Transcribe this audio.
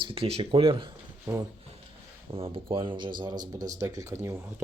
Світліший колір. От. Вона буквально вже зараз буде з декілька днів готова.